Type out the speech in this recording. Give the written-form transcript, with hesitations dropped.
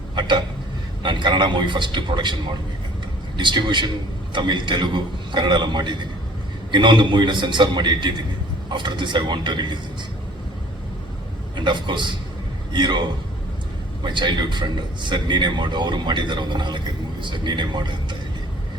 ಹಠ, ನಾನು Kannada movie first production ಮಾಡಬೇಕಂತ. ಡಿಸ್ಟ್ರಿಬ್ಯೂಷನ್ ತಮಿಳ್, ತೆಲುಗು, ಕನ್ನಡ ಎಲ್ಲ ಮಾಡಿದ್ದೀನಿ. ಇನ್ನೊಂದು ಮೂವಿನ ಸೆನ್ಸಾರ್ ಮಾಡಿ ಇಟ್ಟಿದ್ದೀನಿ. After this I want to release this. And of course hero, my childhood friend, "Sir, ನೀನೇ ಮಾಡು." ಅವರು ಮಾಡಿದ್ದಾರೆ ಒಂದು ನಾಲ್ಕೈದು ಮೂವಿ. "ಸರ್, ನೀನೇ ಮಾಡು" ಅಂತ ಹೇಳಿ.